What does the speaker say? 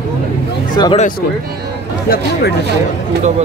पकड़ो इसको। ये अपना वेट।